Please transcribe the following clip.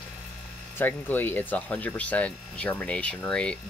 Technically, it's 100% germination rate,